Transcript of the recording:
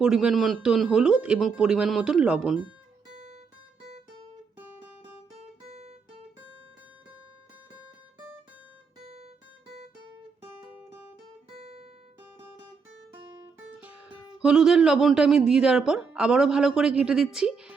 পরিমাণ মতন হলুদ এবং পরিমাণ মতন লবণ। হলুদের লবণটা আমি দিয়ে দেওয়ার পর আবারও ভালো করে ঘেঁটে দিচ্ছি।